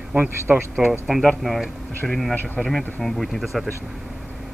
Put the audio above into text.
Он посчитал, что стандартной ширины наших ложементов ему будет недостаточно.